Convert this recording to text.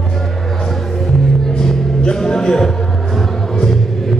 Yo no te quiero.